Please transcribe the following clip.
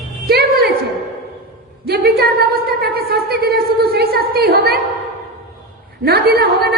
কে বলেছে যে বিচার ব্যবস্থা তাকে শাস্তি দিলে শুধু সেই শাস্তিই হবে, না দিলে হবে না?